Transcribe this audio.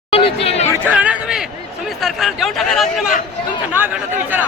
खुर्चीवर राहणार तुम्ही. तुम्ही सरकार देऊन टाका राजीनामा. तुमचं नाव भेटत विचारा.